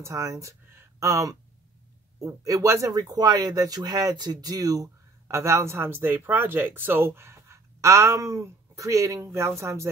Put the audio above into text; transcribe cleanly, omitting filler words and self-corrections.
Valentine's, it wasn't required that you had to do a Valentine's Day project. So I'm creating Valentine's Day.